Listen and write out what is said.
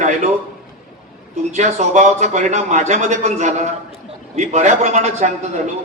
राहिलो. तुमच्या स्वभावाचा परिणाम माझ्यामध्ये पण झाला. मी बऱ्या प्रमाणात शांत झालो.